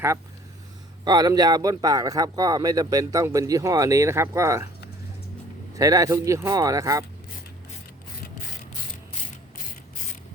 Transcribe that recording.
ครับ ก็น้ำยาบ้วนปากนะครับ ก็ไม่จำเป็นต้องเป็นยี่ห้อนี้นะครับ ก็ ใช้ได้ทุกยี่ห้อนะครับ